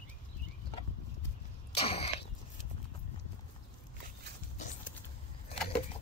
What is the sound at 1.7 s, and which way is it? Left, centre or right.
Throat clearing, centre.